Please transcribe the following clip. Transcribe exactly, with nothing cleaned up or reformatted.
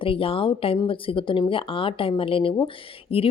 ಯಾವ ಟೈಮ್ ಸಿಗುತ್ತೋ ನಿಮಗೆ ಆ ಟೈಮಲ್ಲೇ ನೀವು. ಇರಿ.